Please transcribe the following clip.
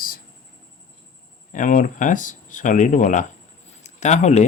Amorphous solid বলা হয়। তাহলে।